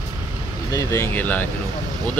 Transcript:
इधर ही देंगे ला के। उधर।